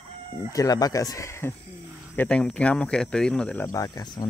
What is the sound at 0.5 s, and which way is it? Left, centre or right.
Speech, centre.